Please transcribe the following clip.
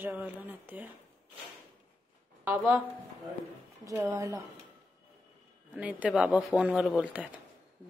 जेवायला नेते बाबा जेवायला आणि इथे बाबा फोनवर बोलतायत.